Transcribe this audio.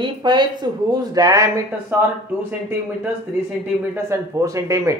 Three pipes whose diameters are 2 centimeters, 3 centimeters and 4 centimeters.